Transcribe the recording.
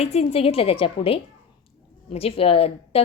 2.5 inch घेतलं त्याच्या पुढे, म्हणजे टक.